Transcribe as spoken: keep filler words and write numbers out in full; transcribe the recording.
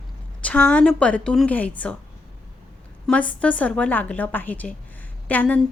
छान परतून घ्यायचं, मस्त सर्व लागलं पाहिजे. त्यानंतर.